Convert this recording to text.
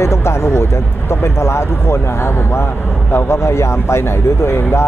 ต้องการโอ้โหจะต้องเป็นภาระทุกคนนะฮะผมว่าเราก็พยายามไปไหนด้วยตัวเองได้